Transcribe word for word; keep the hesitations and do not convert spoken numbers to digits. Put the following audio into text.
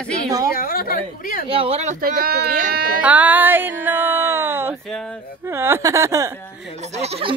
Sí, no. Y ahora está descubriendo. Y ahora lo estoy descubriendo. Ay, no. Gracias. Gracias.